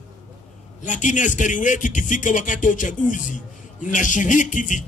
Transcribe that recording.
Lakini askari wetu ikifika wakati wa uchaguzi mnashiriki.